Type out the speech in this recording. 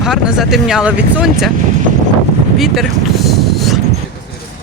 Гарно затемняло від сонця. Вітер.